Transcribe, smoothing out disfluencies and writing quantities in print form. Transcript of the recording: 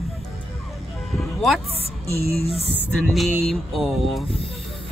What is the name of